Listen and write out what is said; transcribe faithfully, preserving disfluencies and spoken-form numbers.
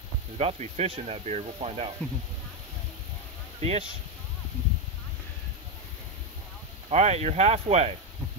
There's about to be fish in that beard. We'll find out. Fish. All right, you're halfway.